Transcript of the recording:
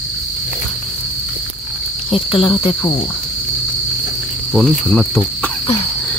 เห็ดกำลังแต่โผล่ ฝนมาตก